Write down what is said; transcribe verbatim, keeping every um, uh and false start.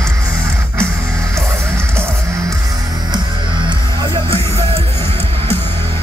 Are you breathing?